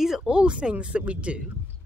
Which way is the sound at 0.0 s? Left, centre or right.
Centre.